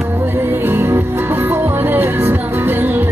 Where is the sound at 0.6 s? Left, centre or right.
Right.